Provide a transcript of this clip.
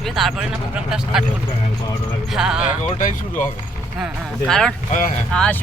তারপরে না প্রোগ্রামটা স্টার্ট করবে। হ্যাঁ। 11টায় শুরু হবে। হ্যাঁ, কারণ হ্যাঁ।